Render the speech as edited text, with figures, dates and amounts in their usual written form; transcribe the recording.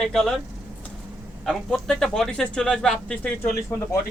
Colour এবং প্রত্যেকটা body size চলে আসবে 38 থেকে 40 পর্যন্ত বডি।